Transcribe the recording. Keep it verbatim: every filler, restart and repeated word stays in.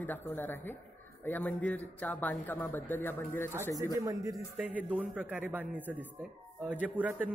मी दाखवणार आहे या मंदिरच्या बांधकामाबद्दल, या मंदिराच्या शैली. जे मंदिर दिसतंय हे दोन प्रकारे बांधणीचं दिसतंय. जे पुरातन.